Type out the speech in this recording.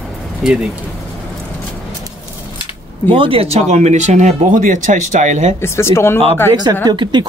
ये देखिए, बहुत ही अच्छा कॉम्बिनेशन है, बहुत ही अच्छा स्टाइल है। इस पे स्टोन वर्क आप देख सकते हो कितनी।